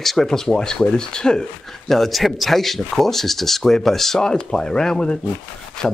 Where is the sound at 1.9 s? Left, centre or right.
Centre.